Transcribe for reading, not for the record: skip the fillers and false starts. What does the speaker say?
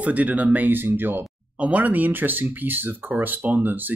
Did an amazing job. And one of the interesting pieces of correspondence that